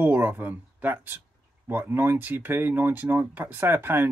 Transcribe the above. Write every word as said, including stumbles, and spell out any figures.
Four of them. That's what, ninety p, ninety-nine, say a pound.